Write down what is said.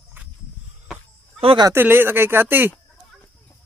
Ano kati, late na kay Kati.